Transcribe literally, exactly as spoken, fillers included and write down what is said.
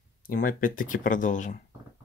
И мы опять-таки продолжим.